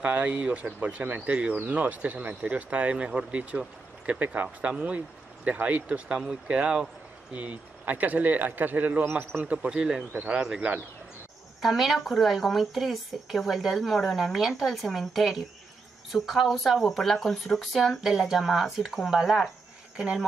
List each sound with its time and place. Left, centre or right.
0.0 s speech: right
11.6 s speech: centre